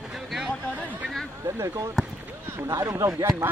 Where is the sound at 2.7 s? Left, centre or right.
Right.